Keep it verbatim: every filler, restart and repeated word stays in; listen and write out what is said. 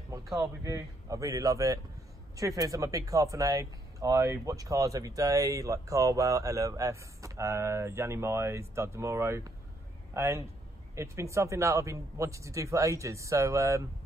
My car review, I really love it. Truth is, I'm a big car fanatic. I watch cars every day, like Carwow, L O F, uh, Yiannimize, Doug DeMuro, and it's been something that I've been wanting to do for ages. So um,